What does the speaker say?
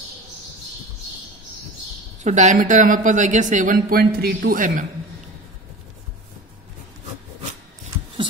So diameter हमारे पास आ गया 7.32 mm।